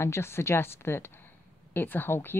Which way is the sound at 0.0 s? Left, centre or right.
Left.